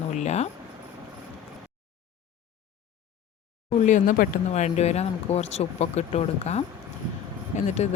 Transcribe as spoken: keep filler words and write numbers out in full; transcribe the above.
ഉള്ളി ഒന്ന് പെട്ടെന്ന് വഴണ്ടി വരാൻ നമുക്ക് കുറച്ച് ഉപ്പൊക്കെ ഇട്ട് കൊടുക്കാം. എന്നിട്ട്.